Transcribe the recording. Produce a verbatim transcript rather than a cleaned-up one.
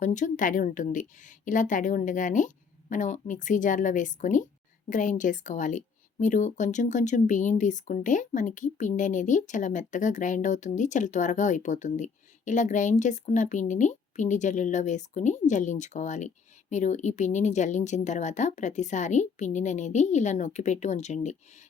కొంచెం తడి ఉంటుంది. ఇలా తడి ఉండగానే మనం మిక్సీ జార్లో వేసుకొని గ్రైండ్ చేసుకోవాలి. మీరు కొంచెం కొంచెం బియ్యం తీసుకుంటే మనకి పిండి అనేది చాలా మెత్తగా గ్రైండ్ అవుతుంది, చాలా త్వరగా అయిపోతుంది. ఇలా గ్రైండ్ చేసుకున్న పిండిని పిండి జల్లుల్లో వేసుకుని జల్లించుకోవాలి. మీరు ఈ పిండిని జల్లించిన తర్వాత ప్రతిసారి పిండిని అనేది ఇలా నొక్కి పెట్టి ఉంచండి.